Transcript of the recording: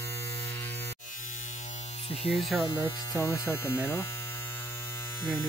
So here's how it looks. It's almost at the middle. We're going to do